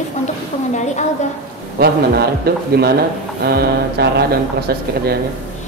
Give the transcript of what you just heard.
Untuk pengendali alga. Wah, menarik tuh. Gimana cara dan proses kerjanya?